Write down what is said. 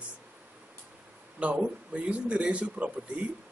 Now, by using the ratio property,